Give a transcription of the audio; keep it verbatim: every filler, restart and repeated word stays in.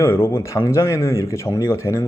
여러분, 당장에는 이렇게 정리가 되는.